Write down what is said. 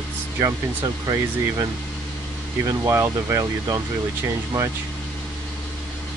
It's jumping so crazy even while the value don't really change much.